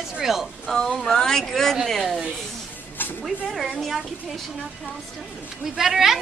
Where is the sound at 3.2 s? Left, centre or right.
Centre.